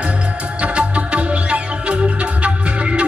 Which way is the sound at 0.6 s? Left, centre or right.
Right.